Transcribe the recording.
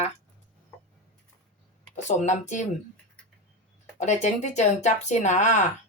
ผสมน้ำจิ้ม 我哋整啲醬汁先啊。